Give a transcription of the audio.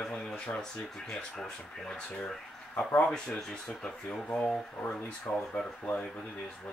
Definitely going to try to see if we can't score some points here. I probably should have just took the field goal or at least called a better play, but it is what